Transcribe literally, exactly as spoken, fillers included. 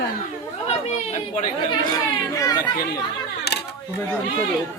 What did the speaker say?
আমি পরে খাই, ওরা খেয়ে নিয়ে যাবে।